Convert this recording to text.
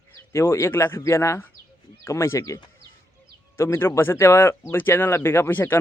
તેઓ 1 લાખ રૂપિયાના કમાઈ શકે. તો મિત્રો, બસ તહેવાર ચેનલના ભેગા પૈસા.